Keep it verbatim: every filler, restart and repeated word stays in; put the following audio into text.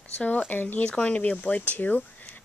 So, and he's going to be a boy too.